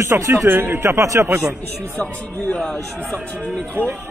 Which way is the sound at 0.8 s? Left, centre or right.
Right.